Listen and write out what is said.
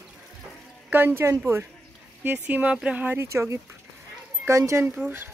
कंचनपुर, ये सीमा प्रहारी चौकी कंचनपुर।